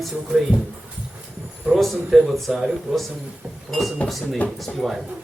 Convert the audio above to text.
України. Просим тебе, царю, просимо всі нині. Співаємо.